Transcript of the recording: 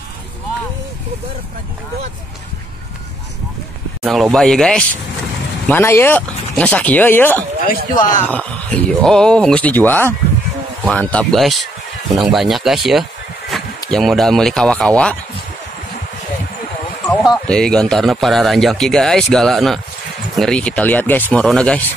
Nang loba ya guys. Mana yuk? Ngasak ieu yeuh. Geus jual. Iya, oh, geus dijual. Mantap guys. Menang banyak guys ya. Yang modal meuli kawa-kawa. Teh gantarna para ranjang ki guys, galakna. Ngeri kita lihat guys, morona guys.